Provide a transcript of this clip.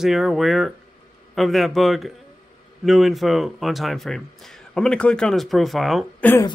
They are aware of that bug. No info on time frame. I'm going to click on his profile. If